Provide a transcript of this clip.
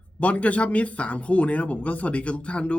บอลกระชับมิตร3คู่นะครับผมก็สวัสดีกับทุกท่านด้